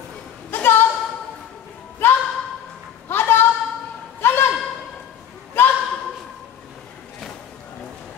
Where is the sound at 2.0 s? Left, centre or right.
Left.